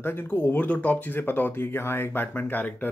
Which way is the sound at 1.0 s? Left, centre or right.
Left.